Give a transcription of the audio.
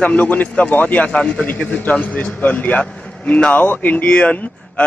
हम लोगों ने इसका बहुत ही आसान तरीके से ट्रांसलेट कर लिया। Now Indian.